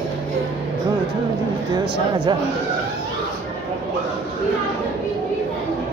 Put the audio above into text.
गोधुली त्यो साँझ।